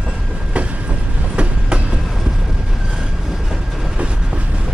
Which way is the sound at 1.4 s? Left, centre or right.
Right.